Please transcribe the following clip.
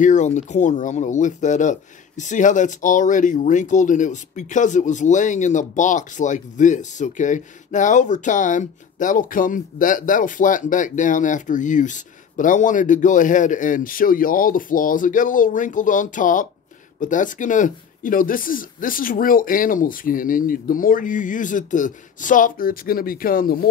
Here on the corner, I'm going to lift that up. You see how that's already wrinkled, and it was because it was laying in the box like this, okay? Now, over time, that'll flatten back down after use, but I wanted to go ahead and show you all the flaws. It got a little wrinkled on top, but that's gonna, you know, this is real animal skin, and the more you use it, the softer it's gonna become, the more